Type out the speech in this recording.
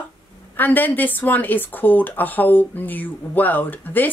And then this one is called A Whole New World. This